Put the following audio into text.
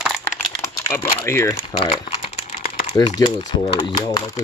Up out of here. All right. There's Gillator. Yo, that